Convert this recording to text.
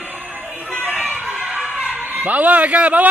Bawah, Haikal, bawah.